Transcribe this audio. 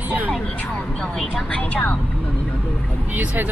300米处有违章拍照。鱼菜。